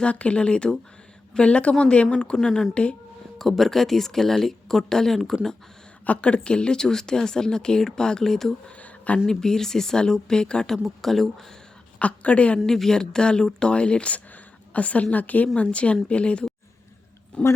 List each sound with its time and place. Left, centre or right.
0.0 s speech: left; by 5.4 s centre
6.1 s speech: left
8.8 s a sound: left
9.2 s speech: centre
10.8 s speech: centre
11.9 s speech: left
12.6 s a woman's voice: centre